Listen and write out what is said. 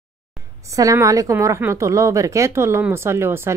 السلام عليكم ورحمة الله وبركاته. اللهم صل وسلم.